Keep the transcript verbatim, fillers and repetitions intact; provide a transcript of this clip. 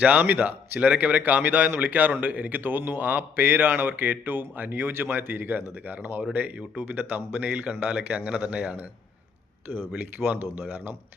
ജാമിത, ചിലരൊക്കെ അവരെ കാമിത എന്ന് വിളിക്കാറുണ്ട്. എനിക്ക് തോന്നുന്നു ആ പേരാണ് അവർക്ക് ഏറ്റവും അനുയോജ്യമായി തീരുക എന്നത്. കാരണം അവരുടെ യൂട്യൂബിന്റെ തമ്പനയിൽ കണ്ടാലൊക്കെ അങ്ങനെ തന്നെയാണ് വിളിക്കുവാൻ തോന്നുന്നത്. കാരണം.